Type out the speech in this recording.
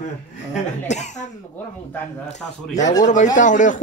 دا ګوره بھائی، تا خو ډېر.